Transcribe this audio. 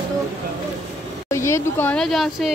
तो ये दुकान है जहाँ से।